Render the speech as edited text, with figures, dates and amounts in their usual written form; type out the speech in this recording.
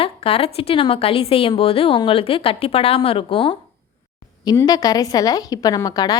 கரைச்சிட்டு நம்ம களி செய்யும்போது உங்களுக்கு கட்டிப்படாமல் இருக்கும். இந்த கரைசலை இப்போ நம்ம.